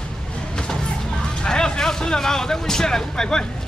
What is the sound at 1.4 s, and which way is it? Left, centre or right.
Speech, centre.